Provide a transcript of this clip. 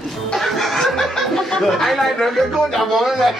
ไอ้ไรเดี๋ยวก็กูจับผมเลย